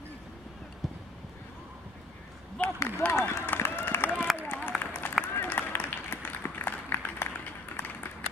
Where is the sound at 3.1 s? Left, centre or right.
Left.